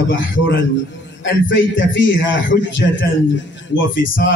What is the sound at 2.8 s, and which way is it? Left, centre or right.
Speech, left.